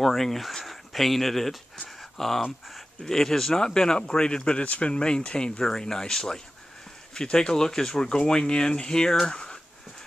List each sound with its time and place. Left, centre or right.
0.0 s speech: centre
1.9 s a sound: centre
3.0 s speech: centre